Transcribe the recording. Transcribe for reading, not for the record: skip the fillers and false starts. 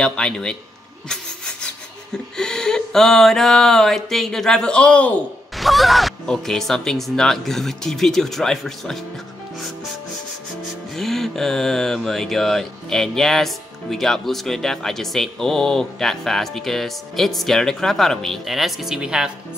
Yep, I knew it. Oh no, I think the driver... Oh! Okay, something's not good with the video drivers right now. Oh my god. And yes, we got blue screen death. I just said, oh, that fast because it scared the crap out of me. And as you can see, we have